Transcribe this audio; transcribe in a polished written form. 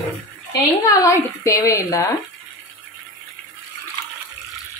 தேங்காய்லாம் இதுக்கு தேவையில்லை.